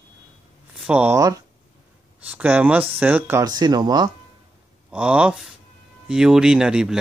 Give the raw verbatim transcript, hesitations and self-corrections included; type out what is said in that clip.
For squamous cell carcinoma of urinary bladder.